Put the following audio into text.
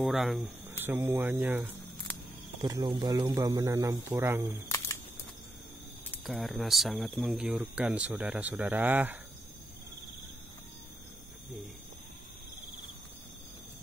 Porang semuanya berlomba-lomba menanam porang karena sangat menggiurkan, saudara-saudara.